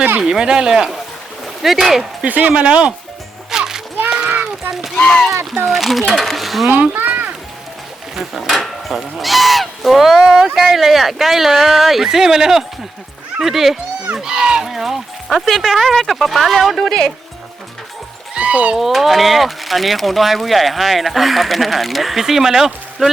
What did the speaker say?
ไปบีไม่ได้เลยอ่ะ ดูดิ พี่ซี่มาแล้ว ย่างกันทีละตัวที่ อืม ถอยไปข้างหลัง โอ้ใกล้เลยอ่ะ ใกล้เลย พี่ซี่มาเร็ว ดูดิ ไม่เอา เอาซีนไปให้กับป๊าป๊าเร็วดูดิ โอ้โห อันนี้คงต้องให้ผู้ใหญ่ให้นะครับเพราะเป็นอาหารเม็ดพี่ซี่มาเร็ว